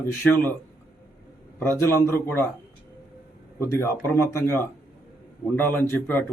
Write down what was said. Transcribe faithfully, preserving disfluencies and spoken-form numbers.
విషయంలో ప్రజలందరూ కూడా కొద్దిగా అప్రమత్తంగా ఉండాలని చెప్పి అటు.